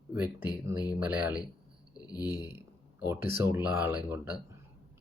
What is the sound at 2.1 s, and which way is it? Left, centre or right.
Speech, centre.